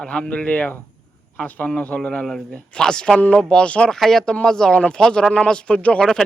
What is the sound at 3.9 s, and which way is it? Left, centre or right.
A man's voice, centre.